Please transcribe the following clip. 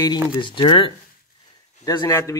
This dirt. It doesn't have to be.